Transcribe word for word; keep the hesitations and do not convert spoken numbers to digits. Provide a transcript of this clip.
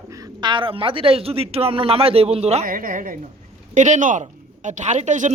আর মাদিটাই যদি একটু আমরা নামাই দেই বন্ধুরা, এটাই নর, আর ঢাড়িটা হচ্ছে।